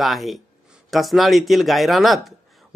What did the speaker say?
आहे. कसनाळ येथील गायरानात.